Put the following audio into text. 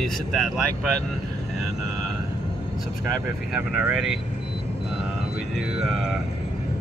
Please hit that like button and subscribe if you haven't already. We do.